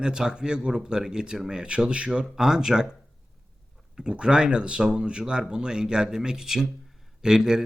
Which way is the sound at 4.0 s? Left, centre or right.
Centre.